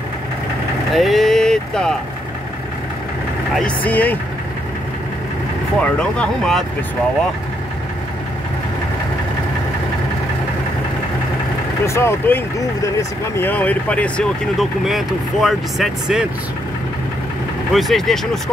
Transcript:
Eita! Aí sim, hein? O Fordão tá arrumado, pessoal, ó. Pessoal, eu tô em dúvida nesse caminhão. Ele apareceu aqui no documento Ford 700. Vocês deixam nos